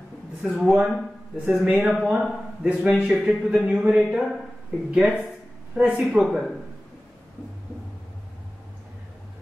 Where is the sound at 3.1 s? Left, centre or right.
Centre.